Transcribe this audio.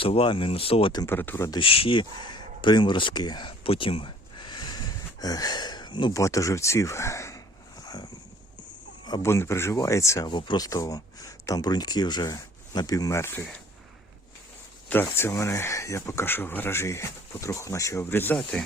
Мінусова температура, дощі, приморозки, потім ну, багато живців або не приживається, або просто там бруньки вже напівмертві. Так, це в мене я поки що в гаражі потроху почав обрізати.